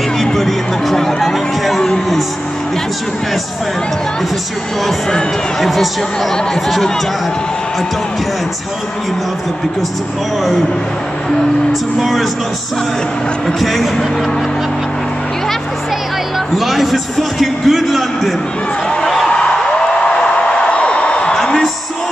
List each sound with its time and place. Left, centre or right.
0.2 s a sound: centre
6.3 s speech: centre
12.0 s a man's voice: centre
13.6 s a man's voice: centre
16.5 s a man's voice: centre
19.0 s a sound: centre